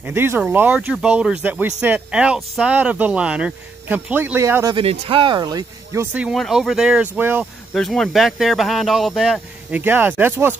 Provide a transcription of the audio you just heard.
And these are larger boulders that we set outside of the liner, completely out of it entirely. You'll see one over there as well. There's one back there behind all of that. And guys, that's what's